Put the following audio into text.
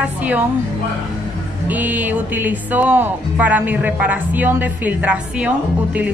Y utilizó para mi reparación de filtración,